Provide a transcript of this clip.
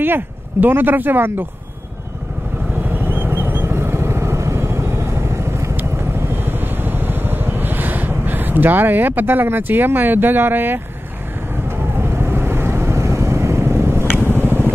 ठीक है, दोनों तरफ से बांध दो। जा रहे हैं, पता लगना चाहिए हम अयोध्या जा रहे हैं।